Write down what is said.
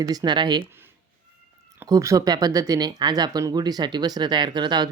दिसणार आहे. खूप सोप्या पद्धतीने आज आपण गुढीसाठी वस्त्र तयार करत आहोत.